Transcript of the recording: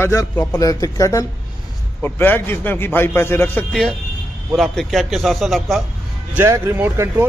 Charger, proper electric kettle और bag जिसमें कि भाई पैसे रख सकती है, और आपके कैप के साथ साथ आपका Jack, remote control.